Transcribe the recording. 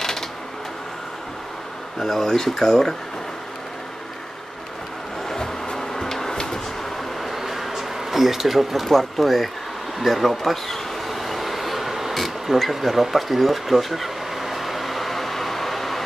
La lavadora y secadora. Y este es otro cuarto de ropas. Closet de ropas, tiene dos closets.